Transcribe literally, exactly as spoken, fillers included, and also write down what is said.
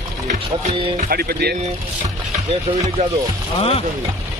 પચીસ. સાડી પચીસ. બે છવ્વીસ લીધા દો.